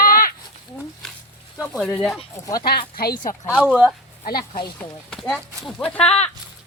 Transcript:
શું પડ્યો લ્યા? ઊભો થા, ખાઈ શક. આવું હે? અલ્યા, ખાઈ છે. હે? ઊભો થા.